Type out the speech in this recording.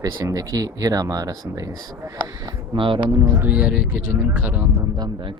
Tepesindeki Hira mağarasındayız. Mağaranın olduğu yer gecenin karanlığından da.